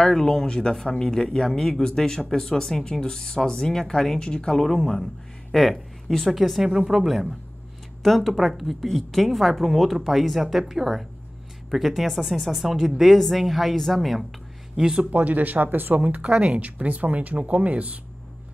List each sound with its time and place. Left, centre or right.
0.0 s speech: centre
0.5 s speech: left; by 6.1 s centre
6.6 s a woman's voice: centre
15.0 s speech: right
16.3 s speech: right